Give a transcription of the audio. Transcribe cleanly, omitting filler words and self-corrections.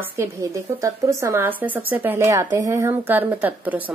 के भेद देखो, तत्पुरुष समास में सबसे पहले आते हैं हम कर्म तत्पुरुष।